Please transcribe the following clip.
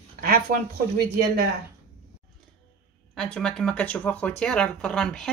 عفوا produit ديال. هانتوما كما كتشوفوا اخوتي راه الفران بحال.